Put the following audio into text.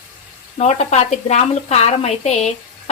125 గ్రాములు కారం అయితే.